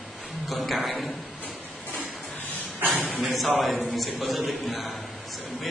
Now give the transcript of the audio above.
con cái nữa. Nên sau này mình sẽ có dự định là sẽ viết.